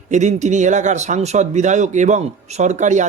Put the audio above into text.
এদিন তিনি এলাকার সাংসদ, বিধায়ক এবং সরকারি।